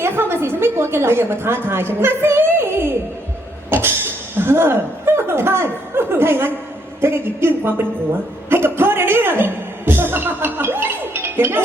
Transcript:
เข้ามาสิฉันไม่กลัวแกหรอก แล้วอย่ามาท้าทายฉันนะ มาสิ เออได้ถ้าอย่างนั้นฉันจะหยิบยื่นความเป็นผัว ให้กับเธอเดี๋ยวนี้เลยเก็บ